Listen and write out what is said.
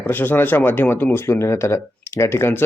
प्रशासनाच्या माध्यमातून उचलून नेण्यात आल्या. या ठिकाणचं.